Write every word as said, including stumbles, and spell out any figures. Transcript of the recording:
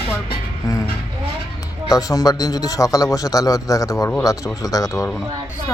পারবো। হুম, তাও সোমবার দিন যদি সকালে বসে তাহলে হয়তো দেখাতে পারবো, রাত্রে বসলে দেখাতে পারবো না।